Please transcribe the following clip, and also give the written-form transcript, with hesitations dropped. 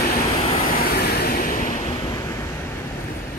(no speech)